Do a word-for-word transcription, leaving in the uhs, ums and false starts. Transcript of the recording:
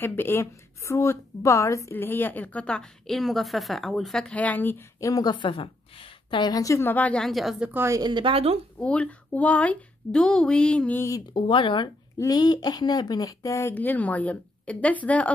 إيه؟ Fruit bars اللي هي القطع المجففة أو الفاكهة يعني المجففة. طيب، هنشوف مع بعض عندي أصدقائي اللي بعده، قول why do we need water؟ ليه إحنا بنحتاج للمية؟ الدرس ده.